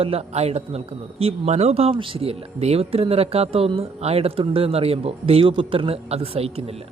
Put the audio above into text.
അല്ല ആ ഇടത്ത് നിൽക്കുന്നത്. ഈ മനോഭാവം ശരിയല്ല. ദൈവത്തിന് നിരക്കാത്ത ഒന്ന് ആ ഇടത്തുണ്ട് എന്നറിയുമ്പോൾ ദൈവപുത്രന് അത് സഹിക്കുന്നില്ല.